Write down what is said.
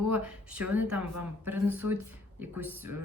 Що вони там вам перенесуть якусь.